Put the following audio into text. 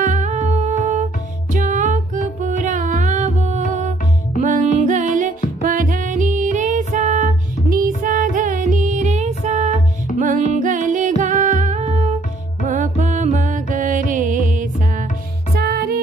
चौक पुरावो मंगल पधनी रे सा निसा धनी रे सा मंगल गाओ म प म ग रे सा। सा रे।